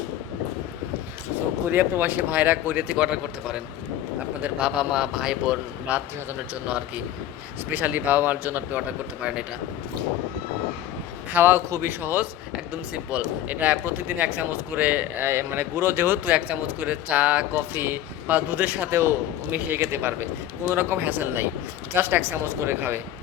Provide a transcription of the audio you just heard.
তো কোরিয়া প্রবাসী ভাইরা কোরিয়া থেকে অর্ডার করতে পারেন আপনাদের বাবা মা, ভাই বোন বা আত্মীয় স্বজনের জন্য আর কি। স্পেশালি বাবা মার জন্য আপনি অর্ডার করতে পারেন। এটা খাওয়াও খুবই সহজ, একদম সিম্পল। এটা প্রতিদিন এক চামচ করে, মানে গুঁড়ো যেহেতু এক চামচ করে চা, কফি বা দুধের সাথেও মিশিয়ে খেতে পারবে, কোনো রকম হ্যাসেল নাই, জাস্ট এক চামচ করে খাবে।